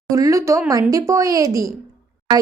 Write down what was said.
కుళ్ళుతో మండిపోయేది.